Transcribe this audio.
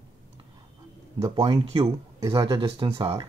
The point Q is at a distance r.